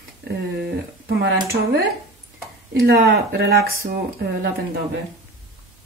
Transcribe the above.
Pomarańczowy i dla relaksu lawendowy.